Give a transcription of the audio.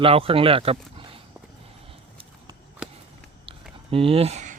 ลาวครั้งแรกครับ มี